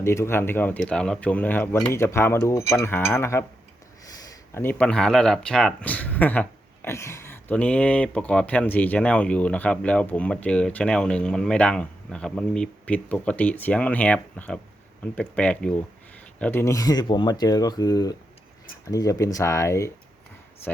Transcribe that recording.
สดีทุกท่านที่เข้ามาติดตามรับชมนะครับ วันนี้จะพามาดูปัญหานะครับ อันนี้ปัญหาระดับชาติ ตัวนี้ประกอบแท่น4 channel อยู่นะครับ แล้วผมมาเจอ channel หนึ่งมันไม่ดังนะครับ มันมีผิดปกติเสียงมันแหบนะครับ มันแปลกๆอยู่ แล้วทีนี้ที่ผมมาเจอก็คือ อันนี้จะเป็นสาย